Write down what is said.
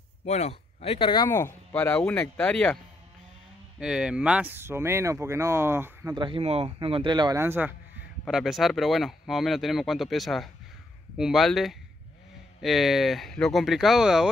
Bueno, ahí cargamos para una hectárea, más o menos, porque no trajimos, no encontré la balanza para pesar, pero bueno, más o menos tenemos cuánto pesa un balde. Lo complicado de ahora.